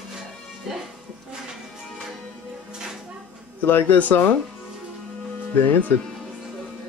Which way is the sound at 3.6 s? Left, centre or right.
Left.